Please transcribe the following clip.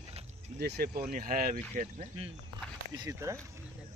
जैसे पानी है अभी खेत में, इसी तरह।